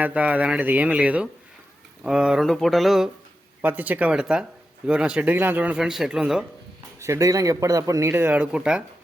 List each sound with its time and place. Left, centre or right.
0.0 s speech: centre
2.5 s mantra: centre
3.6 s speech: right
4.1 s speech: centre
5.8 s mantra: centre
7.0 s a man's voice: right
8.1 s speech: right
8.4 s speech: centre